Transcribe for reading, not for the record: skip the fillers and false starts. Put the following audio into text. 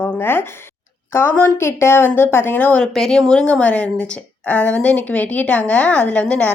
Compound கிட்ட வந்து பார்த்திங்கன்னா ஒரு பெரிய முருங்கை மரம் இருந்துச்சு. அதை வந்து இன்றைக்கி வெட்டிட்டாங்க. அதில் வந்து.